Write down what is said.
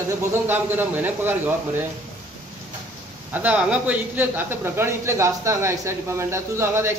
बसून काम करा, म्हयन्याक पगार घेवप मरे. आतां हांगा पळय इतले आतां प्रकरण इतलें गाजता हांगा एक्सायज डिपार्टमेंटाक, तुजो हांगा.